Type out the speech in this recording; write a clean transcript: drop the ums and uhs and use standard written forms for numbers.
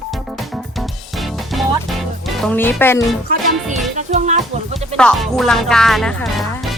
มด ตรงนี้เป็น เขาจำศีลก็ช่วงหน้าฝนก็จะเป็น เปราะภูลังกานะคะ